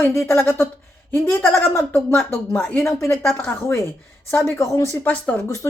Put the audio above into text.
Hindi talaga magtugma-tugma. Yun ang pinagtataka ko eh. Sabi ko, kung si Pastor gusto